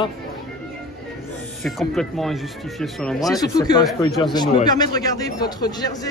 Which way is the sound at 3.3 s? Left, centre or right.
Centre.